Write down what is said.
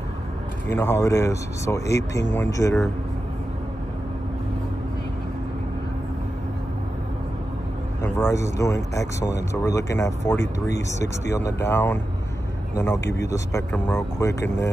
You know how it is. So 8 ping, 1 jitter. And Verizon's doing excellent. So we're looking at 4360 on the down. And then I'll give you the spectrum real quick, and then